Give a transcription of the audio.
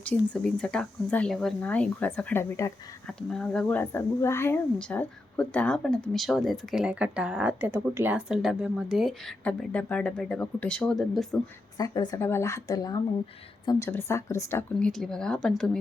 चिंच बिंच टाकून झाल्यावर ना एक गुळाचा खडा बी टाक. आता माझा गुळाचा गुळ आहे आमच्यात होता, पण आता मी शोधायचं केला आहे कटाळा. ते आता कुठल्या असेल डब्यामध्ये, डब्यात डबा डब्यात डबा कुठे शोधत बसू. साखरेचा डबाला हाताला मग चमच्याभर साखरच टाकून घेतली बघा. पण तुम्ही.